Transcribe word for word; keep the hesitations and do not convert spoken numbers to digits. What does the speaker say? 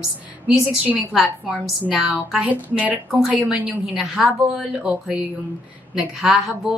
Music streaming platforms now. Kahit mer- kung kayo man yung hinahabol o kayo yung naghahabol.